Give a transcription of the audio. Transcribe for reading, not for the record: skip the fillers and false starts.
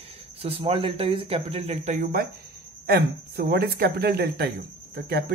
So small delta U is capital delta U by M. So what is capital delta U? तर capital